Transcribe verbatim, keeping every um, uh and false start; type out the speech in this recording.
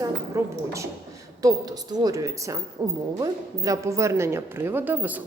Робочі. Тобто створюються умови для повернення привода в.